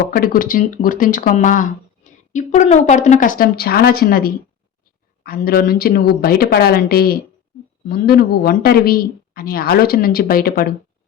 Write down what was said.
ఒక్కటి గుర్తుంచుకోమ్మా, ఇప్పుడు నువ్వు పడుతున్న కష్టం చాలా చిన్నది. అందులో నుంచి నువ్వు బయటపడాలంటే ముందు నువ్వు ఒంటరివి అనే ఆలోచన నుంచి బయటపడు.